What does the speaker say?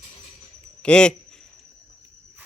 কে?